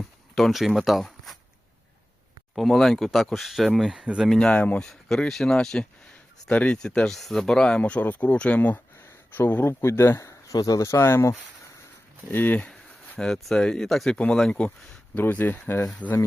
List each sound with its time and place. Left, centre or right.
0.3 s speech: centre
2.6 s speech: centre
3.8 s speech: centre
4.3 s speech: centre
4.5 s speech: left
4.8 s speech: centre
7.8 s speech: centre
9.0 s a sound: left
9.8 s speech: left
10.2 s speech: left
12.3 s speech: left
13.1 s speech: centre
14.6 s speech: centre
15.1 s speech: left